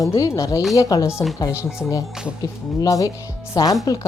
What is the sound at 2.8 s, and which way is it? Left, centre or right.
Speech, left.